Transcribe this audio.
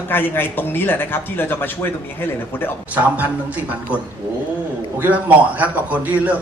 กายยังไงตรงนี้แหละนะครับ ที่เราจะมาช่วยตรงนี้ให้หลายๆคนได้ออก 3,000ถึง4,000 คน โอ้ ผมคิดว่าเหมาะครับกับคนที่เลิก